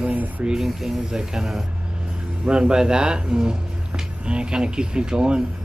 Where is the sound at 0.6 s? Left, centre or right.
Centre.